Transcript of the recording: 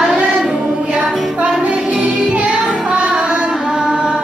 Alleluja, chwalmy imię Pana.